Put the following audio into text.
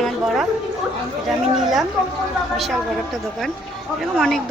বড়া, এটা আমি নিলাম। বিশাল বড় একটা দোকান, এরকম অনেক।